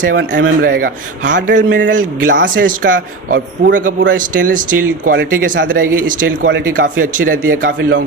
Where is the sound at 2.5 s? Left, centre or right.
Right.